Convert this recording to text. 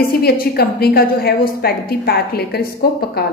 किसी भी अच्छी कंपनी का जो है वो स्पैगेटी पैक लेकर इसको पका।